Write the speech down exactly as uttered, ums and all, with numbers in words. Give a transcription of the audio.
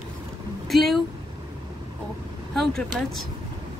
Glue or home triplets.